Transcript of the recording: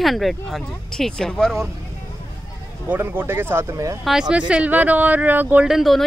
100। हाँ जी, ठीक है। सिल्वर और गोल्डन गोटे के साथ में है। हाँ, इसमें सिल्वर और गोल्डन दोनों।